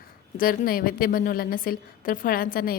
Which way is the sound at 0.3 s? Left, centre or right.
Left.